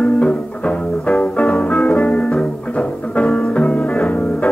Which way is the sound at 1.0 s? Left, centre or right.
Left.